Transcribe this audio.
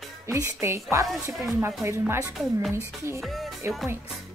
Listei 4 tipos de maconheiros mais comuns que eu conheço.